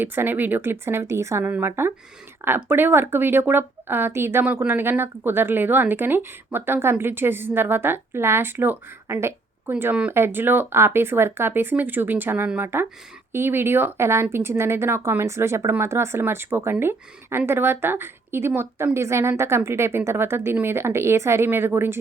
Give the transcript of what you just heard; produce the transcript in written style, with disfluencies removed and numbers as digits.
Video clips అనేవి తీసాను అనమాట. అప్పుడే వర్క్ వీడియో కూడా తీద్దాం అనుకున్నాను, కానీ నాకు కుదరలేదు. అందుకని మొత్తం కంప్లీట్ చేసేసిన తర్వాత లాస్ట్లో అంటే కొంచెం ఎడ్జ్లో ఆపేసి వర్క్ ఆపేసి మీకు చూపించాను అనమాట. ఈ వీడియో ఎలా అనిపించింది అనేది నాకు కామెంట్స్లో చెప్పడం మాత్రం అసలు మర్చిపోకండి. అండ్ తర్వాత ఇది మొత్తం డిజైన్ అంతా కంప్లీట్ అయిపోయిన తర్వాత దీని మీద అంటే ఏ శారీ మీద గురించి.